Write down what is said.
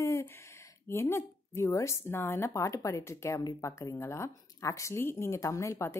என்ன வியூவர்ஸ், நான் என்ன பாட்டு பாடிட்டு இருக்கேன் அப்படின்னு பார்க்குறீங்களா? ஆக்சுவலி நீங்கள் தம்ப்நெயில் பார்த்து.